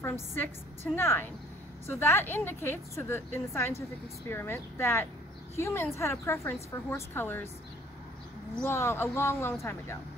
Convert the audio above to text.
From 6 to 9. So that indicates in the scientific experiment that humans had a preference for horse colors a long, long time ago.